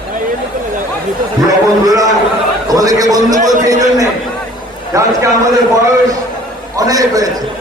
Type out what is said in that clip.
প্রিয় বন্ধুরা, তোমাদেরকে বন্ধু বলছি এই জন্যে যে আজকে আমাদের বয়স অনেক হয়েছে।